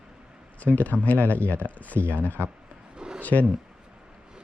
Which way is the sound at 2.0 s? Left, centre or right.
Right.